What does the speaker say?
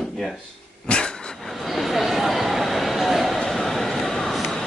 Yes.